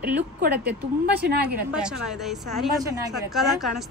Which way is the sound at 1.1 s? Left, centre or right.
Right.